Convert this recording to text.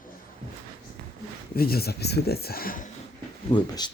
Відеозапис ведеться. Вибачте.